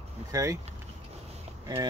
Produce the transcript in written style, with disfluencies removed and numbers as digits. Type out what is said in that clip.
Okay. And